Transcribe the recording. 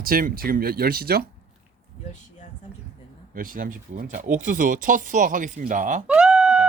아침 지금 10시죠? 10시 한 30분 됐나? 10시 30분. 자, 옥수수 첫 수확 하겠습니다. 자,